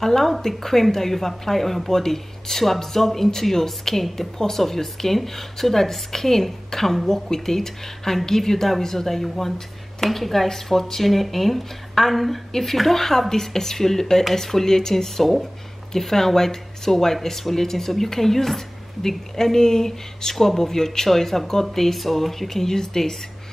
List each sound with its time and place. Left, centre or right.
0.0 s speech: centre